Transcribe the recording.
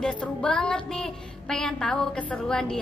Udah seru banget nih. Pengen tahu keseruan di